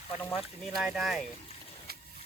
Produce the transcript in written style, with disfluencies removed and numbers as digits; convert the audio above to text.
พอน้องมอสสิมีรายได้